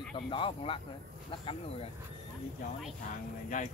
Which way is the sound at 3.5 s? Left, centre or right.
Left.